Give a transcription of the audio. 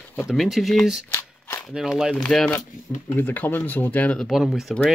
what the mintage is, and then I'll lay them down up with the commons or down at the bottom with the